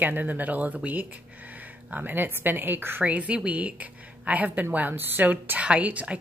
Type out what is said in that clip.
In the middle of the week. And it's been a crazy week. I have been wound so tight. I